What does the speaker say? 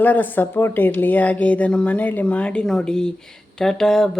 ಎಲ್ಲರ ಸಪೋರ್ಟ್ ಇರಲಿ. ಹಾಗೆ ಇದನ್ನು ಮನೆಯಲ್ಲಿ ಮಾಡಿ ನೋಡಿ. ಟಾಟಾ.